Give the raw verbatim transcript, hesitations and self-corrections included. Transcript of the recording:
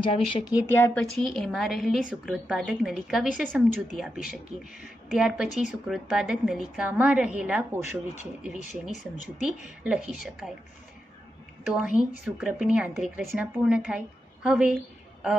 સમજાવી શકીએ. ત્યાર પછી એમાં રહેલી શુક્રોત્પાદક નલિકા વિશે સમજૂતી આપી શકીએ. ત્યાર પછી શુક્રોત્પાદક નલિકામાં રહેલા કોષો વિશેની સમજૂતી લખી શકાય. તો અહીં શુક્રપિંડની આંતરિક રચના પૂર્ણ થાય. હવે.